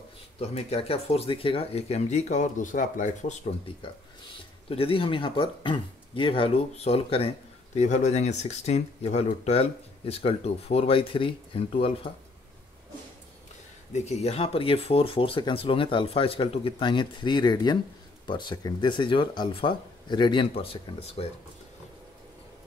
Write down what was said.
तो हमें क्या क्या फोर्स दिखेगा, एक mg का और दूसरा अप्लाइड फोर्स 20 का। तो यदि हम यहाँ पर ये वैल्यू सॉल्व करें तो ये वैल्यू आ जाएंगे 16, ये value 12 equal to 4/3 into alpha. देखिए यहाँ पर ये 4 4 से कैंसिल होंगे तो alpha equal to कितना आएंगे 3 radian per second. This is your alpha radian per second square.